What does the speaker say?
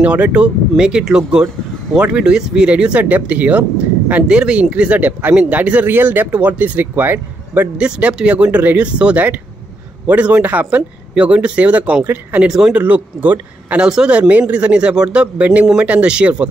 In order to make it look good, what we do is we reduce the depth here and there we increase the depth. I mean, that is a real depth what is required, but this depth we are going to reduce so that what is going to happen, we are going to save the concrete and it's going to look good. And also the main reason is about the bending moment and the shear force.